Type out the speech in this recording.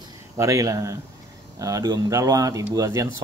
Và đây là đường ra loa thì vừa gen.